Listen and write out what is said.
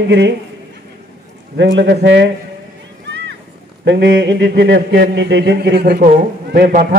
दैदेनगिरि जों लोगोसे जोंनि इन्डिजिनियास गेमनि दैदेनगिरिफोरखौ बे बाथा।